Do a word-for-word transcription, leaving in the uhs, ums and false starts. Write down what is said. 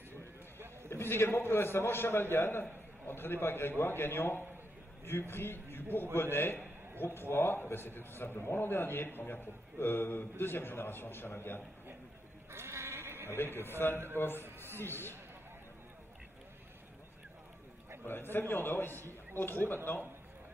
Et puis également plus récemment Chamalgan, entraîné par Grégoire, gagnant du prix du Bourbonnais, groupe trois, eh ben, c'était tout simplement l'an dernier, première, euh, deuxième génération de Chamalgan, avec Fan of Sea. Voilà, une famille en or ici, au trot maintenant.